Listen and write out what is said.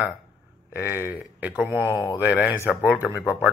Es como de herencia, porque mi papá